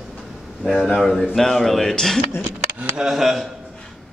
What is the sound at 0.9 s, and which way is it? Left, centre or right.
A man's voice, centre.